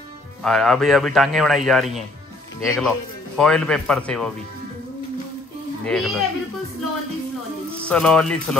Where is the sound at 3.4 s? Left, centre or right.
Centre.